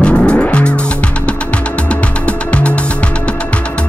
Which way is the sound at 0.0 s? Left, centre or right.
Centre.